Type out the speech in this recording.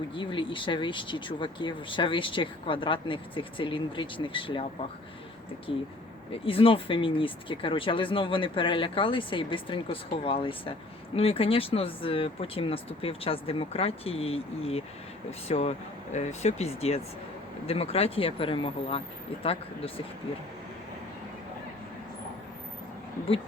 Будівлі і ще вищі чуваки в ще вищих квадратних цих циліндричних шляпах. Такі. І знов феміністки, коротше, але знов вони перелякалися і бистренько сховалися. Ну і, звісно, потім наступив час демократії, і все, все піздець. Демократія перемогла. І так до сих пір. Будь.